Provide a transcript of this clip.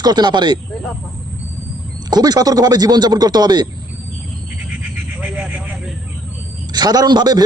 করতে না পারে। খুবই সতর্কভাবে জীবনযাপন করতে হবে। সাধারণভাবে।